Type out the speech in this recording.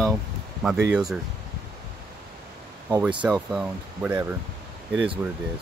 My videos are always cell phoned, whatever. It is what it is.